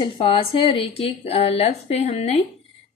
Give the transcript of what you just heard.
अल्फाज है और एक एक लफ्ज़ पे हमने।